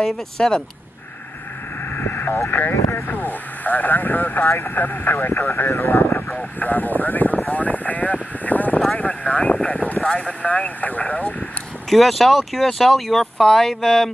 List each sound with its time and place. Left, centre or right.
0.0 s speech: centre
2.0 s vehicle: left
2.5 s speech: left
6.6 s speech: left
11.9 s speech: centre